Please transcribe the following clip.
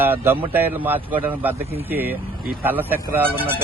దమ్ము టైర్లు మార్చుకోవడానికి బద్దకించి ఈ పళ్ళ చక్రాలు ఉన్న.